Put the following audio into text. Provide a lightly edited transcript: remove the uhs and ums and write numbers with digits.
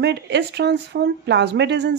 Is transformed, plasmid is